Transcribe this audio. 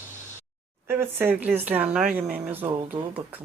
Evet sevgili izleyenler, yemeğimiz oldu. Bakın.